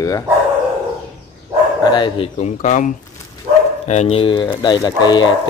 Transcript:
Ở đây thì cũng có như đây là cây.